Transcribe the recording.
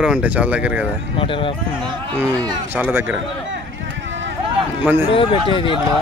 అంటే చాలా దగ్గర కదా. 120 వస్తుంది. చాలా దగ్గర. పెట్టేది.